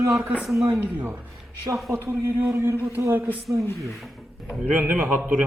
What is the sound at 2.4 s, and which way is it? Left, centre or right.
Speech, right.